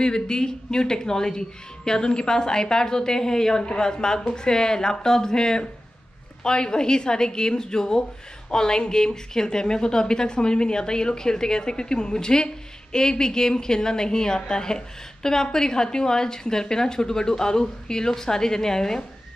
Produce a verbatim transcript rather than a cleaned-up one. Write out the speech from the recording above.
With the new technology. या तो उनके पास आईपैड्स होते हैं या उनके पास मैकबुक्स हैं, लैपटॉप्स हैं और वही सारे गेम्स जो वो ऑनलाइन गेम्स खेलते हैं। मेरे को तो अभी तक समझ में नहीं आता ये लोग खेलते कैसे, क्योंकि मुझे एक भी गेम खेलना नहीं आता है। तो मैं आपको दिखाती हूँ आज घर पे ना छोटू बटू आरू ये लोग सारे जने आए हुए हैं।